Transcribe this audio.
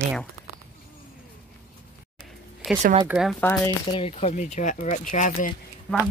Now. Okay, so my grandfather is gonna record me driving. My